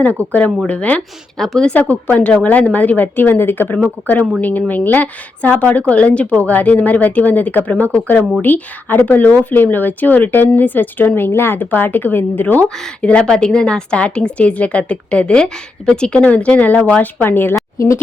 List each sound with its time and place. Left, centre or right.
0.1 s speech: right
0.7 s a woman's voice: left
1.4 s speech: centre
1.7 s a woman's voice: left
4.0 s a woman's voice: left
13.0 s a woman's voice: left
17.2 s a woman's voice: left
17.5 s a woman's voice: left